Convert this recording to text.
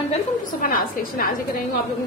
Welcome to Safana Selection. आज लेकर आई हूँ आप लोगों।